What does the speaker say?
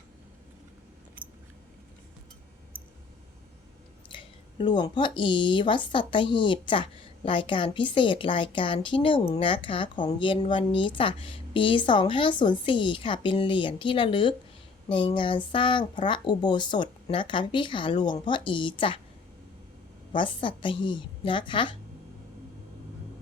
หลวงพ่ออีวัดสัตหีบจ้ะรายการพิเศษรายการที่1นะคะของเย็นวันนี้จ้ะปี 2504 ค่ะเป็นเหรียญที่ระลึกในงานสร้างพระอุโบสถนะคะพี่ขาหลวงพ่ออีจ้ะ วัดสัตหีบนะคะ